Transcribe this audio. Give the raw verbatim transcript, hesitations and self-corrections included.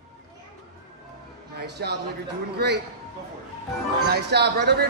Nice job, Liv. You're doing great. Nice job. Right over here.